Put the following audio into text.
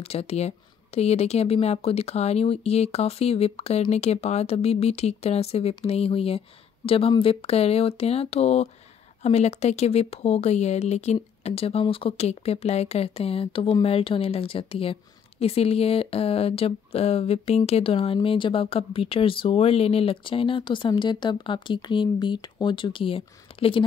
जाती है। तो ये देखिए, अभी मैं आपको दिखा रही हूँ, ये काफ़ी विप करने के बाद अभी भी ठीक तरह से विप नहीं हुई है। जब हम विप कर रहे होते हैं ना तो हमें लगता है कि विप हो गई है, लेकिन जब हम उसको केक पे अप्लाई करते हैं तो वो मेल्ट होने लग जाती है। इसीलिए जब विपिंग के दौरान में जब आपका बीटर ज़ोर लेने लग जाए ना तो समझे तब आपकी क्रीम बीट हो चुकी है। लेकिन।